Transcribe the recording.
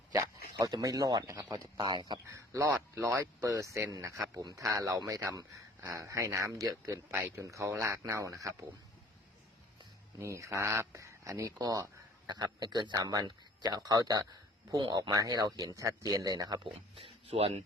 เขาจะไม่รอดนะครับเขาจะตายครับ รอด100%นะครับผมถ้าเราไม่ทำให้น้ำเยอะเกินไปจนเขารากเน่านะครับผม นี่ครับ อันนี้ก็นะครับไม่เกิน3 วันเขาจะพุ่งออกมาให้เราเห็นชัดเจนเลยนะครับผมส่วน